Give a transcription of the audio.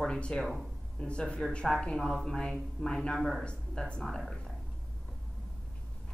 42. And so if you're tracking all of my numbers, that's not everything.